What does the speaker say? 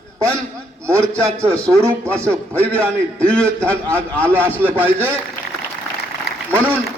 पण मोर्चाचं स्वरूप असं भव्य आणि दिव्य आलं असलं पाहिजे. म्हणून.